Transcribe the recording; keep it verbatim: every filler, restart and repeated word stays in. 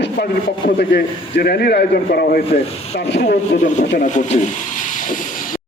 পার্টির পক্ষ থেকে যে র্যালির আয়োজন করা হয়েছে, তার শুভ উদ্বোধন ঘোষণা করছি।